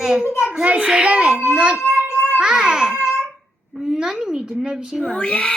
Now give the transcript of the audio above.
Ha söyleme. Ha. Nani miydi? Ne bir şey vardı.